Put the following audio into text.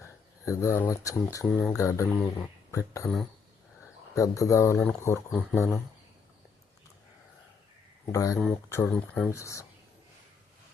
ఏదో అలా చిన్న చిన్న గార్డెన్ పెట్టాను, పెద్దది అవ్వాలని కోరుకుంటున్నాను. డ్రాగన్ మొక్క చూడండి ఫ్రెండ్స్.